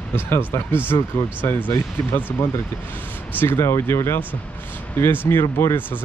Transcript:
Оставлю ссылку в описании, зайдите, посмотрите. Всегда удивлялся. Весь мир борется с